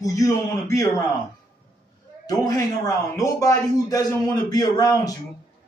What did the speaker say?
who you don't want to be around. Don't hang around nobody who doesn't want to be around you.